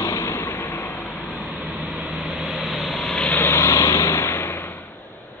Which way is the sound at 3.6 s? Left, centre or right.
Left.